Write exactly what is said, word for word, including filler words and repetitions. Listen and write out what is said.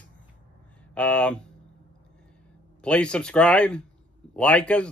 Um, please subscribe, like us.